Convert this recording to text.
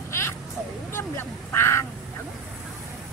Ác phụ đem lòng tàn nhẫn.